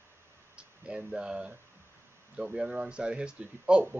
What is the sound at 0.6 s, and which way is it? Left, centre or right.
Speech, centre.